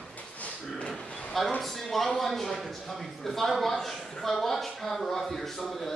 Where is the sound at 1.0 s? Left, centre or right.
Left.